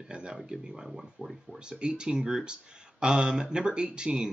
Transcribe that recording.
And that would give me my 144. So 18 groups. Number 18.